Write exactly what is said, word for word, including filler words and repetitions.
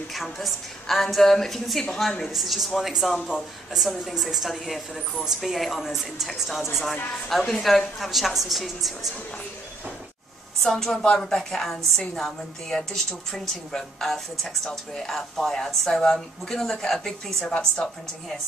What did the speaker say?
Campus, and um, if you can see behind me, this is just one example of some of the things they study here for the course B A Honours in Textile Design. Uh, we're going to go have a chat with some students, see what it's all about. So I'm joined by Rebecca and Sue now. I'm in the uh, digital printing room uh, for the textile degree at BIAD. So um, we're going to look at a big piece they're about to start printing here.